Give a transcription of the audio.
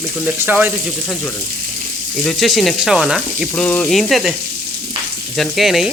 మీకు నెక్స్ట్ ఆవు అయితే చూపిస్తాను చూడండి. ఇది వచ్చేసి నెక్స్ట్ ఆవనా. ఇప్పుడు ఇంతే జనకే అయినాయి.